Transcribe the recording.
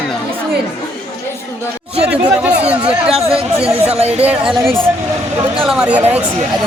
কিছুই না। সিএনজি একটা আছে, সিএনজি চালাই, এটা এলাকায়, এটা তালা মারি এলাকায়।